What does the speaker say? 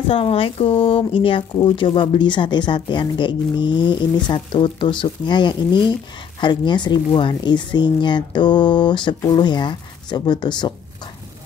Assalamualaikum. Ini aku coba beli sate-satean kayak gini. Ini satu tusuknya, yang ini harganya seribuan. Isinya tuh 10 ya, 10 tusuk.